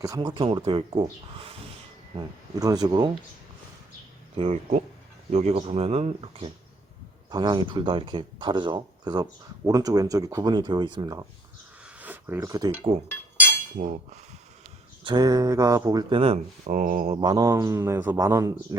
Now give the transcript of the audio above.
삼각형으로 되어 있고, 이런 식으로 되어 있고, 여기가 보면은 이렇게 방향이 둘 다 이렇게 다르죠. 그래서 오른쪽 왼쪽이 구분이 되어 있습니다. 그래, 이렇게 되어 있고, 뭐 제가 볼 때는 10,000원에서 10,000원.